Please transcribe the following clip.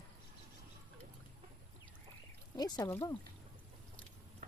Eh, sa babaw.